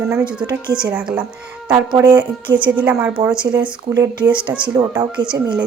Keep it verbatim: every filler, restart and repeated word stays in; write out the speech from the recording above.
জন্য আমি জুতোটা কেচে রাখলাম। তারপরে কেচে দিলাম। আর বড় ছেলের স্কুলের ড্রেসটা ছিল, ওটাও কেচে মেলে।